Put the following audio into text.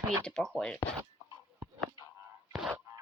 Квіти похожі.